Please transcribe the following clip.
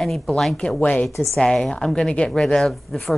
Any blanket way to say, I'm going to get rid of the first